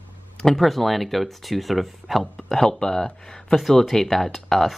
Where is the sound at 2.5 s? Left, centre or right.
Centre.